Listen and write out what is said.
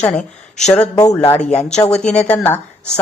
शरदभाऊ लाड यांच्या वतीने त्यांना.